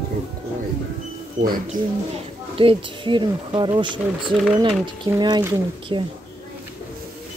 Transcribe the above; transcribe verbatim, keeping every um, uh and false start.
Какой? Ой. Вот эти фирмы хорошие, вот зеленые, они такие мягенькие.